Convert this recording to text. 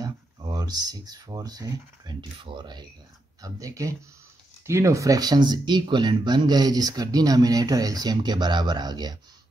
और 6 4 से 24 आएगा। अब देखें, तीनों फ्रैक्शंस इक्वलेंट बन गए, जिसका डिनोमिनेटर एलसीएम के बराबर आ गया।